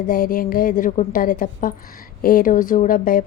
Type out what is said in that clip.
ధైర్యంగా ఎదుర్కొంటారే తప్ప ఏ రోజు కూడా.